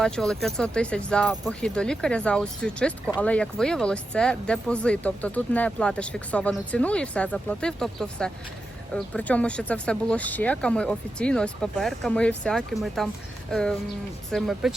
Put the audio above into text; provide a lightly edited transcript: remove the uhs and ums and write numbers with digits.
Сплачували 500 тисяч за похід до лікаря, за ось цю чистку, але, як виявилось, це депозит. Тобто тут не платиш фіксовану ціну і все, заплатив, тобто все. Причому, що це все було з чеками, офіційно, з паперками, всякими там цими.